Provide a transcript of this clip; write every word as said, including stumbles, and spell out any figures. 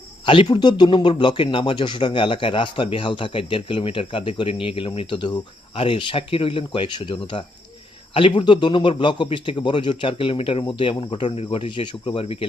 আলিপুরদুয়ার দু নম্বর ব্লকের নামা যশোডাঙ্গা এলাকায় রাস্তা বেহাল থাকায় দেড় কিলোমিটার কাঁধে করে নিয়ে গেল মৃতদেহ, আর এর সাক্ষী রইলেন কয়েকশো জনতা। আলিপুরদুয়ার দু নম্বর ব্লক অফিস থেকে বড়জোর চার কিলোমিটারের মধ্যে এমন ঘটনা ঘটেছে শুক্রবার বিকেল।